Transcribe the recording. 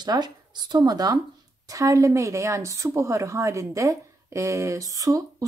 Stomadan terlemeyle yani su buharı halinde su.